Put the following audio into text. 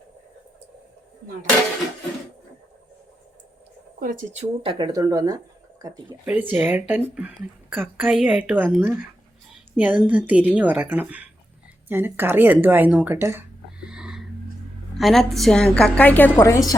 കുറച്ച് ചൂട്ടൊക്കെ എടുത്തുകൊണ്ട് വന്ന് കത്തിക്കാം. അപ്പോഴ് ചേട്ടൻ കക്കായുമായിട്ട് വന്ന് ഇനി അതൊന്ന് തിരിഞ്ഞു വറക്കണം. ഞാൻ കറി എന്തുവായി നോക്കട്ടെ. അതിനകത്ത് കക്കായ്ക്കകത്ത് കുറേ.